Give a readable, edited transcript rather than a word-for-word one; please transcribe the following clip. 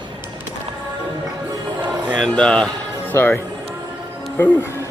And sorry. Whew.